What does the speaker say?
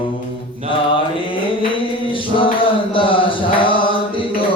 నాడే విశ్వమంతా శాంతితో.